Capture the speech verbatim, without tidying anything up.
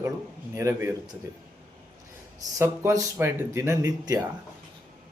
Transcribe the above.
ನೆರವೇರುತ್ತದೆ. Subconscious mind ದಿನನಿತ್ಯ.